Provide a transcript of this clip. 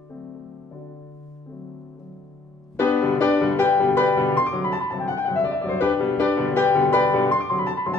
(no speech)